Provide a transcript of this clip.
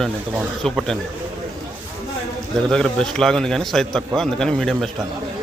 ఎంత బాగుంది సూపర్ 10. దగ్గర దగ్గర బెస్ట్ లాగా ఉంది కానీ సైజ్ తక్కువ, అందుకని మీడియం బెస్ట్ అని.